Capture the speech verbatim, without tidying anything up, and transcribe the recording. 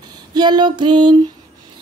Yellow, green.